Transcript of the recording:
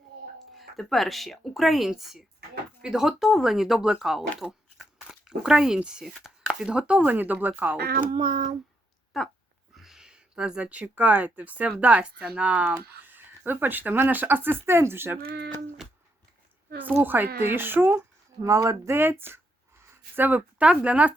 Тепер ще українці підготовлені до блекауту. Українці підготовлені до блекауту. Та зачекайте, все вдасться нам. Вибачте, в мене ж асистент вже. Слухай тишу, молодець. Це ви так для нас.